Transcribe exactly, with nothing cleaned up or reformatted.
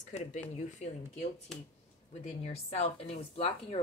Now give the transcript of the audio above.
Could have been you feeling guilty within yourself, and it was blocking your